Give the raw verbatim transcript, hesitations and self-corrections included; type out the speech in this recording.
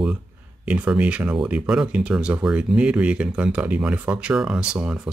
Information about the product in terms of where it made, where you can contact the manufacturer, and so on for.